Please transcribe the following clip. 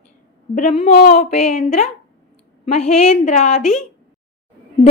బ్రహ్మోపేంద్ర మహేంద్రాది.